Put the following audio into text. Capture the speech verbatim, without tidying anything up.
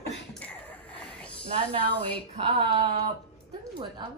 Lana, wake up. Tapi buat apa?